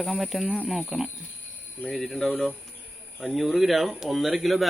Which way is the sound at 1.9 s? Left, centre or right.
Centre.